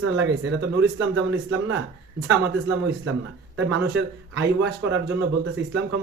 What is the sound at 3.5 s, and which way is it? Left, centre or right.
Speech, right.